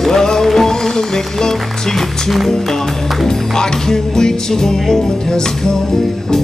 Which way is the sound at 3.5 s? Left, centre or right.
Centre.